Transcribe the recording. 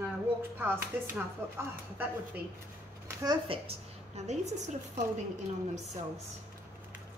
I walked past this and I thought, oh, that would be perfect. Now these are sort of folding in on themselves.